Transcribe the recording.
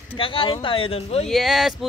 Kakain tayo doon, boy. Yes.